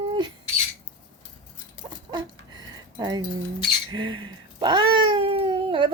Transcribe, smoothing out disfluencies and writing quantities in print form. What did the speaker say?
아이고, 빵!